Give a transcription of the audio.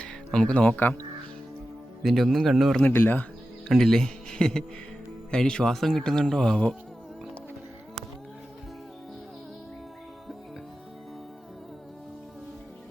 നമുക്ക് നോക്കാം. ഇതിന്റെ ഒന്നും കണ്ണു തുറന്നിട്ടില്ല, കണ്ടില്ലേ? അതിന് ശ്വാസം കിട്ടുന്നുണ്ടോ ആവോ.